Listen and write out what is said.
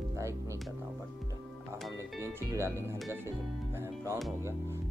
Like नहीं करता हूँ। बट अब हमने ग्रीन चिली डालेंगे, हल्का से ब्राउन हो गया।